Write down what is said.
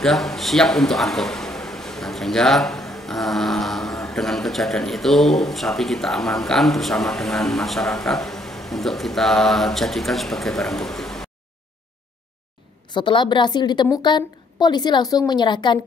Sudah siap untuk angkut. Nah, sehingga dengan kejadian itu sapi kita amankan bersama dengan masyarakat untuk kita jadikan sebagai barang bukti. Setelah berhasil ditemukan, polisi langsung menyerahkan.